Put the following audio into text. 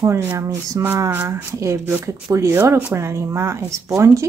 Con la misma bloque pulidor o con la lima spongy.